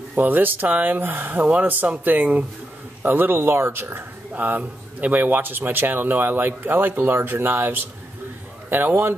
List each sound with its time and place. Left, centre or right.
0.2 s speech: right
1.5 s a man's voice: right
4.4 s a man's voice: right